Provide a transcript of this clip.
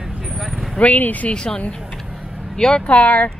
Rainy season. Your car.